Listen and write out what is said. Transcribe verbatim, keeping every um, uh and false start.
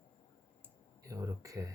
이렇게.